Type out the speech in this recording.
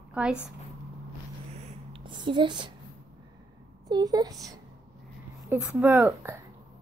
Guys, see this? See this? It's broke.